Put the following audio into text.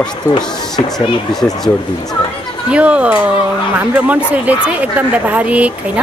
कस्तो शिक्षामा विशेष जोड दिन्छ? यो हाम्रो मोन्टेसरीले चाहिँ एकदम व्यावहारिक हैन।